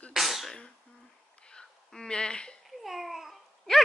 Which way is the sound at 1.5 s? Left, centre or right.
Centre.